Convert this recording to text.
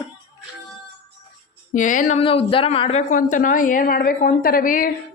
ಏನು ನಮ್ಮನ್ನ ಉದ್ಧಾರ ಮಾಡಬೇಕು ಅಂತನೋ ಏನು ಮಾಡಬೇಕು ಅಂತ ರವಿ?